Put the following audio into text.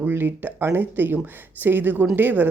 உள்ளிட்ட அனைத்தையும் செய்து கொண்டே.